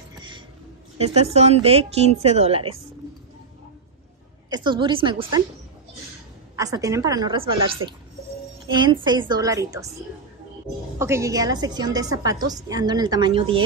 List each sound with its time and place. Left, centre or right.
0.9 s a woman's voice: right
4.5 s a woman's voice: centre
6.5 s a woman's voice: centre
11.0 s a woman's voice: centre